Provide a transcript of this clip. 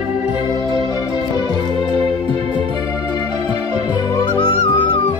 (no speech)